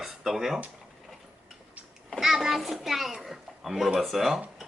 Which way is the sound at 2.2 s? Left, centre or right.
Centre.